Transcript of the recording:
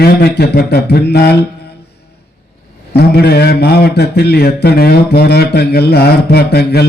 நியமிக்கப்பட்ட பின்னால் நம்முடைய மாவட்டத்தில் எத்தனையோ போராட்டங்கள், ஆர்ப்பாட்டங்கள்.